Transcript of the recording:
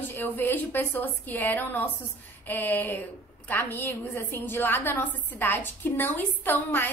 Eu vejo pessoas que eram nossos amigos, assim, de lá da nossa cidade, que não estão mais.